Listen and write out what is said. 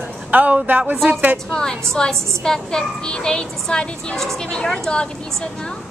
Oh, that was it. Multiple times. So I suspect that they decided he was just going to be your dog, and he said no.